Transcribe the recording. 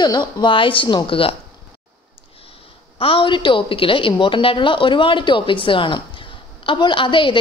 ഒന്ന് വായിച്ചു നോക്കുക. ആ ഒരു ടോപ്പിക്കിൽ ഇമ്പോർട്ടന്റ് ആയിട്ടുള്ള ഒരുപാട് ടോപ്പിക്സ് കാണും. അപ്പോൾ അത്.